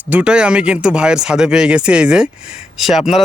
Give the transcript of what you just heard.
দুটোই আমি কিন্তু ভাইয়ের ছাদে পেয়ে গেছি। এই যে সে আপনারা।